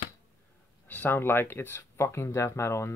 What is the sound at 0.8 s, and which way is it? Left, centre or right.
Speech, left.